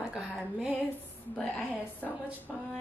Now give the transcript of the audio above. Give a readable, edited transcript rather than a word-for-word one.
Like a hot mess, but I had so much fun.